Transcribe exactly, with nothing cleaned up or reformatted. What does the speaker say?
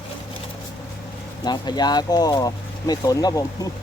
นางพญาก็ไม่สนครับผม